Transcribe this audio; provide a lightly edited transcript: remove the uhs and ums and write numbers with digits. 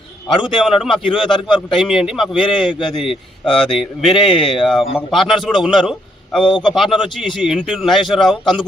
అడిగితే ఏమన్నాడు, మాకు 20 తారీఖు వరకు టైం ఇవ్వండి, మాకు వేరే అది వేరే మాకు పార్ట్నర్స్ కూడా ఉన్నారు. ఒక పార్ట్నర్ వచ్చి ఇంటి నాగేశ్వరరావు కందుకు.